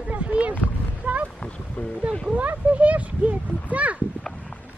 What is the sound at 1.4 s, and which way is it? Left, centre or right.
Speech, left.